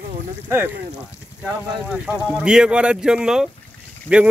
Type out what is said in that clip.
বিয়ে করার জন্য বেগুন।